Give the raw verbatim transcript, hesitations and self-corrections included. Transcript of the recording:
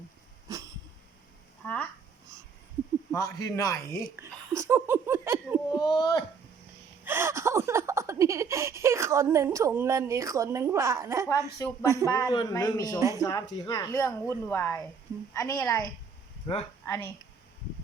พระ พระที่ไหน โอ้ย เอาแล้วนี่อีกคนหนึ่งถุงเงินอีกคนหนึ่งพระนะ ความสุขบ้าน เงินหนึ่ง ๆไม่มี สองสามสี่ห้า เรื่องวุ่นวาย อันนี้อะไร นะ อันนี้